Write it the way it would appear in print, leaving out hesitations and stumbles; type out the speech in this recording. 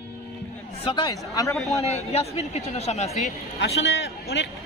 So guys, আমরা বর্তমানে ইয়াসমিন কিচেনের সামনে আছি। আসলে অনেক।